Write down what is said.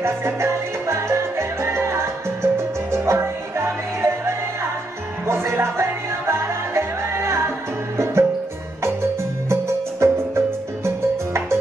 Hacia Cali para que vea, oiga, mire, vea, goce la feria para que vea.